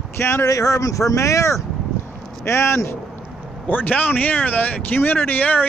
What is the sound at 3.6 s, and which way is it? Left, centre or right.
Speech, left.